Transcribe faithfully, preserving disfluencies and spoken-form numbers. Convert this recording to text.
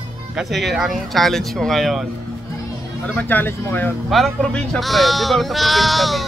Kasi ang challenge ko ngayon, Ano ba challenge mo ngayon? Parang probinsya, pre. Di ba sa probinsya may